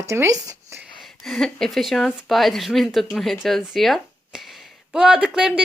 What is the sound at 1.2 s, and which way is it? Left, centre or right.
A woman's voice, centre.